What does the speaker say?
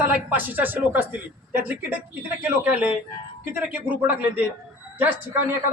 एक 500-400 लोक असतील, त्यातले किती किती टक्के लोक आले, किती टक्के ग्रुप टाकले ते त्याच ठिकाणी एखादा.